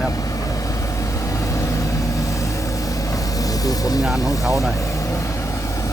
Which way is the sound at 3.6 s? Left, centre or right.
Left.